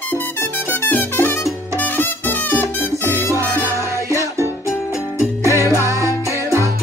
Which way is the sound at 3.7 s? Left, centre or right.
Right.